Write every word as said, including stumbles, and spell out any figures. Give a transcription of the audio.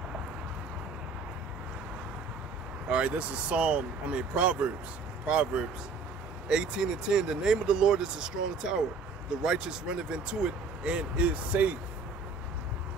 All right, this is Psalm, I mean Proverbs, Proverbs eighteen and ten. The name of the Lord is a strong tower. The righteous runneth into it and is safe.